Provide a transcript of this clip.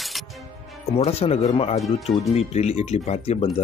મોડાસા નગરમાં આજરોજ 14મી એપ્રિલ એટલે ભારતીય બંધારણ.